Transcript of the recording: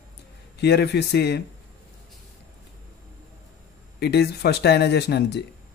Here if you see, it is first ionization energy.